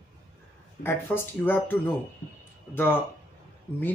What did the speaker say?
At first you have to know the meaning.